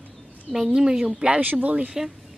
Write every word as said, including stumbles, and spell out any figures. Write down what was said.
Ben ik niet meer zo'n pluizenbolletje.